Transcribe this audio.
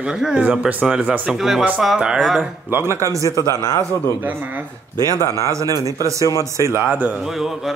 Fez uma personalização com mostarda. Logo na camiseta da NASA, Douglas? Da NASA. Bem a da NASA, né? Nem pra ser uma, sei lá. Da... Moiou agora.